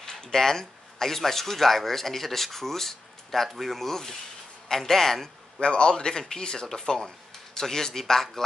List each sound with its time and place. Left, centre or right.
0.0 s a man's voice: centre
5.6 s a man's voice: left; by 8.5 s centre